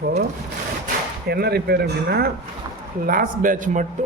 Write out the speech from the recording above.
இப்போது என்ன ரிப்பேர் அப்படின்னா, லாஸ்ட் பேட்ச் மட்டும்.